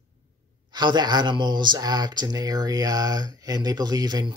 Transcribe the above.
how the animals act in the area, and they believe in